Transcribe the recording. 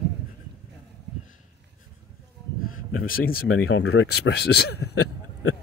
Never seen so many Honda Expresses.